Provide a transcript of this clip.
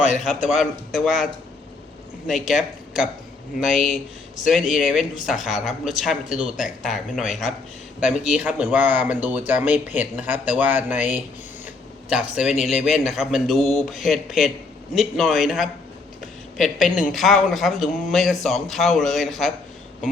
อยนะครับ แต่ว่า ในแก๊ปกับใน7-Eleven ทุกสาขาครับ รสชาติมันจะดูแตกต่างไปหน่อยครับ แต่เมื่อกี้ครับเหมือนว่ามันดูจะไม่เผ็ดนะครับ แต่ว่าใน จาก7-Eleven นะครับ มันดูเผ็ดเผ็ดนิดหน่อยนะครับ เผ็ดเป็น1เท่านะครับ หรือไม่ก็2เท่าเลยนะครับ